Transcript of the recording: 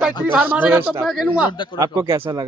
आपको कैसा लगा?